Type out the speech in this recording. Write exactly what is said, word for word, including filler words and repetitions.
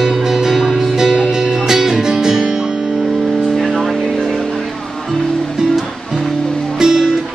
Yeah, no, I get that.